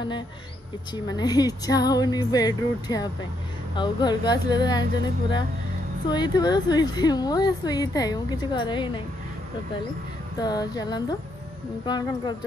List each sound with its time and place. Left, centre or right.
0.9 s a woman's voice: centre
6.0 s a woman's voice: centre
10.4 s a woman's voice: centre